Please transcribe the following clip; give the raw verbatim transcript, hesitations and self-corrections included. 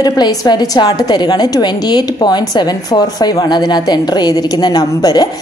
ഒരു place value chart തരികയാണ്. Twenty eight point seven four five ആണ് അതിനകത്ത് എൻ്റർ ചെയ്തിരിക്കുന്ന നമ്പർ.